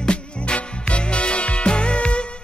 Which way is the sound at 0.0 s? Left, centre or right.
Left.